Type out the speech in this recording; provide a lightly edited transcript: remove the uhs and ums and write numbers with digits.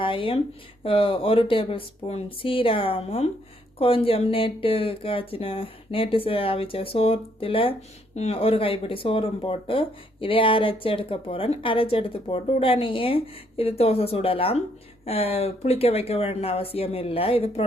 1 table spoon சீரகமும் கொஞ்சம் நேற்று காய்ச்சின நேற்று அவிச்ச சோற்றில் ஒரு கைப்பிடி சோறும் போட்டு இதை அரைச்சி எடுக்க போகிறேன். அரைச்சி எடுத்து போட்டு உடனேயே இது தோசை சுடலாம். புளிக்க வைக்க வேண்டிய அவசியம் இல்லை. இது.